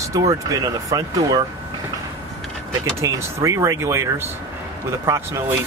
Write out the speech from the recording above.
Storage bin on the front door that contains 3 regulators with approximately